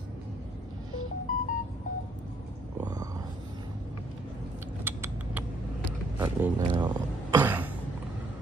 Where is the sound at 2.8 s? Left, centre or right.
Centre.